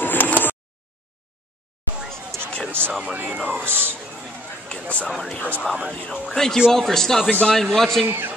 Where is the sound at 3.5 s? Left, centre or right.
Right.